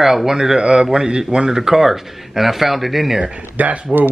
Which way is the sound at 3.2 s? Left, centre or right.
Right.